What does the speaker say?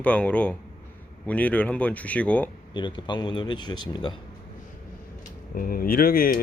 방으로 문의를 한번 주시고 이렇게 방문을 해 주셨습니다. 이렇게.